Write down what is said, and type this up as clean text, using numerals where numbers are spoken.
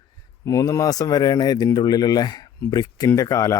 3 മാസം വരെയാണ് ഇതിന്റെ ഉള്ളിലുള്ള ബ്രിക്കിന്റെ.